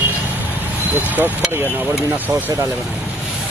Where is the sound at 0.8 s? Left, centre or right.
Right.